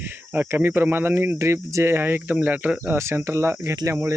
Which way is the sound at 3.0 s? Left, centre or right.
Right.